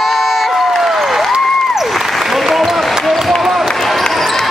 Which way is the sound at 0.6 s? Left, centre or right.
Centre.